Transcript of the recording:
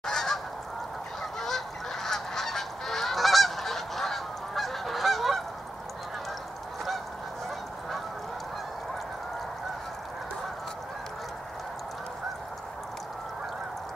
(no speech)